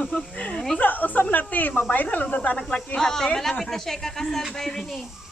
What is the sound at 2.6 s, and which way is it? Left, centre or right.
Speech, centre.